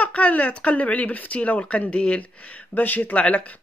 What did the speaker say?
قال تقلب عليه بالفتيله والقنديل باش يطلع لك.